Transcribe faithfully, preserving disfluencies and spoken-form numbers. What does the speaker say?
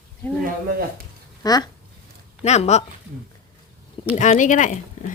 ฮะ น้ำบ่ เอานี่ก็ได้.